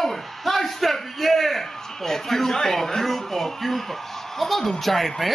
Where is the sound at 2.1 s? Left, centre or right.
Centre.